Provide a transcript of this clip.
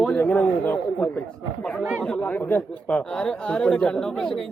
എങ്ങനെ? Full punch. Okay.